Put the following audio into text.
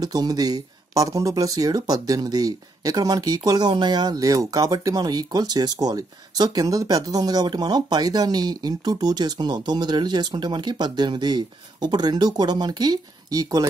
9, 11 + 7 18. ఇక్కడ మనకి ఈక్వల్గా ఉన్నాయా? లేవు. కాబట్టి మనం ఈక్వల్ చేసుకోవాలి. సో కిందది పెద్దది ఉంది కాబట్టి మనం పైదాన్ని ఇంటూ 2 చేసుకుందాం. 9 రెళ్ళు చేసుకుంటే మనకి 18. ఇప్పుడు రెండు కూడా మనకి ఈక్వల్.